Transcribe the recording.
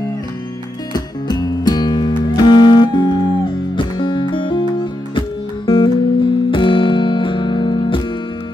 (no speech)